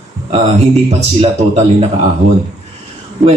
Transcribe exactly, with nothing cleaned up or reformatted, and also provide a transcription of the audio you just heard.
Uh, hindi pa sila totally nakaahon. Well,